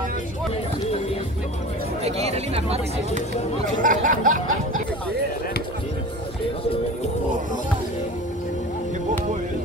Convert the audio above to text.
Peguei ele ali na.